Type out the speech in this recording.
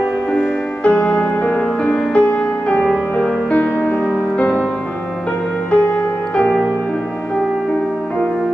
(no speech)